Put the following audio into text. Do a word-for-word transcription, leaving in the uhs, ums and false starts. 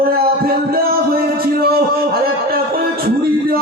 Apple দেওয়া হয়েছিল আর একটা করে ছুরি দেওয়া।